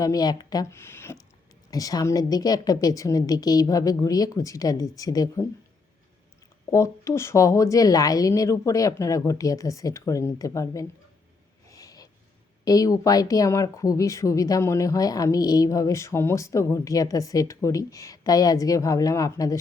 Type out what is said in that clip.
আমি একটা সামনের দিকে একটা পেছনের দিকে এইভাবে ঘুরিয়ে কুচিটা দিচ্ছি। দেখুন কত সহজে লাইলিনের উপরে আপনারা ঘটিয়াতা সেট করে নিতে পারবেন। এই উপায়টি আমার খুবই সুবিধা মনে হয়। আমি এইভাবে সমস্ত ঘটিয়াতা সেট করি, তাই আজকে ভাবলাম আপনাদের।